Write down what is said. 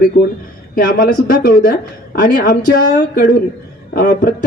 कोण हे आम्हाला सुद्धा कळू द्या. आणि आमच्याकडून प्रत्येक.